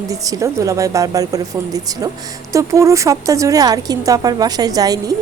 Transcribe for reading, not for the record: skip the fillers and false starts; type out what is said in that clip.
দিচ্ছিল, দুলাভাই বারবার করে ফোন দিচ্ছিল। তো পুরো সপ্তাহ জুড়ে আর কিন্তু আপার বাসায় যাইনি।